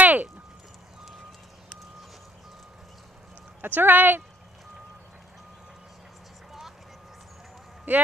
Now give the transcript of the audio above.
That's all right.